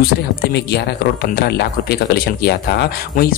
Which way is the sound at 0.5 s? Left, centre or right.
Left.